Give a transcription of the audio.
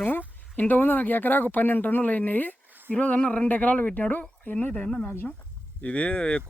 ఇంతకుముందు నాకు ఎకరాకు 12 టన్నులు అయినాయి. ఈరోజు అన్న 2 ఎకరాలు పెట్టినాడు. ఎన్ని అవుతాయి అన్న మ్యాక్సిమం? ఇది ఎక్కువ.